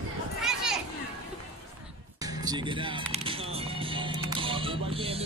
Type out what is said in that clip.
开始。 Check it out. Here I am.